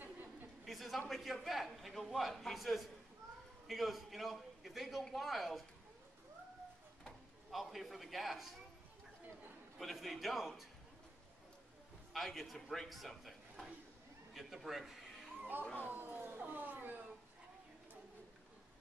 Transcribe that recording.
He says, I'll make you a bet. And I go, what? He goes, you know, if they go wild, I'll pay for the gas. But if they don't, I get to break something. Get the brick. Uh-oh.